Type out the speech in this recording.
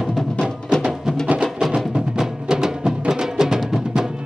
(no speech)